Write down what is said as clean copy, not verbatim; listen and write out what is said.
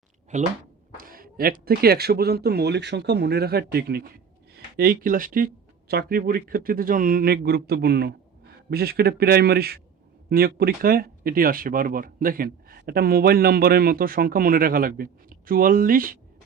Hello, 1 থেকে 100 পর্যন্ত মৌলিক সংখ্যা মনে রাখার টেকনিক। এই ক্লাসটি চাকরি পরীক্ষার্থীদের জন্য অনেক গুরুত্বপূর্ণ, বিশেষ করে প্রাইমারি নিয়োগ পরীক্ষায় এটি আসে বারবার। দেখেন, একটা মোবাইল নাম্বারের মতো সংখ্যা মনে রাখা লাগবে। 44।